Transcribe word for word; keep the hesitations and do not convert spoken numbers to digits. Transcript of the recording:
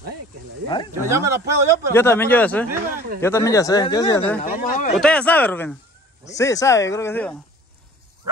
Yo ya me la puedo yo, pero... Yo también yo ya sé. Yo también ya sé, yo ya sé. Usted ya sabe, Rufino. Sí, sabe, creo que sí.